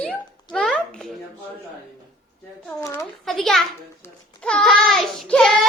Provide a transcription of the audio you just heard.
Bak. Tamam. Hadi gel. Taş, kağıt.